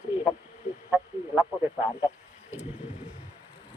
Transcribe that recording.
ซี่ครับแท็กซี่รับผู้โดยสารครับ